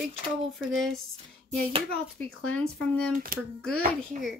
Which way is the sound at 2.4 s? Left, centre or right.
Centre.